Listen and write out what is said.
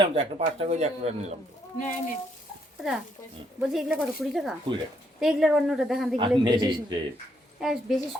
তো 105 টাকা করে 100 টাকা নিলাম তো। দাদা বলছি এগুলো কত? 20 টাকা? 20 টাকা। তো এগুলোর অন্যটা দেখান দেখি। আর নেই বেশি শেষ। বেশি।